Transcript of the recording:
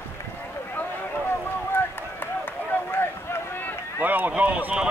Loyola goal.